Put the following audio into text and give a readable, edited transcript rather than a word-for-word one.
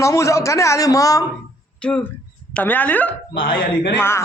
નમું કને આલ્યું મમ? તમે આલ્યું? મહાયાલી.